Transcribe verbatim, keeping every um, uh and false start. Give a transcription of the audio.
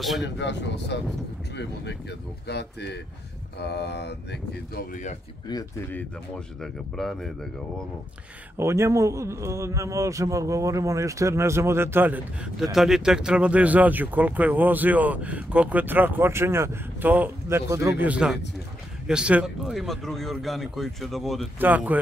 On je angažovao sad, čujemo neke advokate, a, neki dobri, jaki prijatelji, da može da ga brane, da ga ono. O njemu ne možemo govorimo ništa jer ne znamo detalje. Detalji tek treba da izađu, koliko je vozio, koliko je trag kočenja, to neko drugi zna. Jeste... Pa to ima drugi organi koji će da vode tu. Tako je.